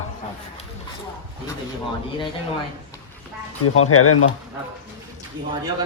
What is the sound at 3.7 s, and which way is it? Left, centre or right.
Speech, left.